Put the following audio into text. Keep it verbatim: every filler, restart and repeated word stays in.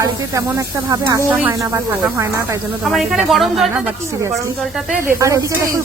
বাড়িতে তেমন একটা ভাবে আসা হয় না বা থাকা হয় না, তাই জন্য আমার এখানে গরম জলটাতে কি হবে? গরম জলটাতে দেবো আর এদিকে দেখো।